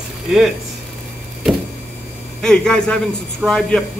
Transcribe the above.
It. Hey, you guys haven't subscribed yet,